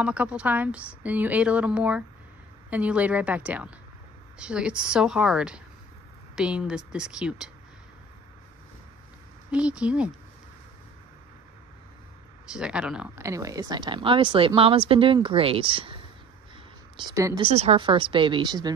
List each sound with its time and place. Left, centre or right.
0.0 s a woman's voice: centre
9.5 s a woman's voice: centre
12.4 s speech: centre